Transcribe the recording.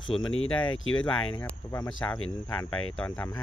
0วันนี้ได้ QSY นะครับ เพราะว่าเมื่อเช้าเห็นผ่านไปตอนทำ